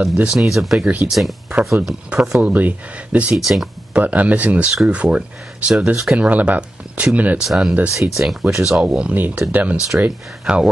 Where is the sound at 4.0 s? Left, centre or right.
Right.